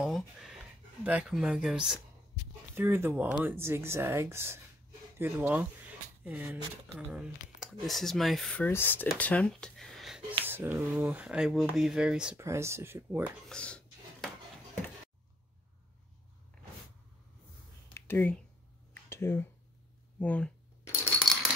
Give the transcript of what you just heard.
Backpimo goes through the wall, it zigzags through the wall, and this is my first attempt, so I will be very surprised if it works. 3, 2, 1.